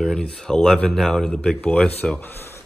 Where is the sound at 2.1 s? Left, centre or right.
Left.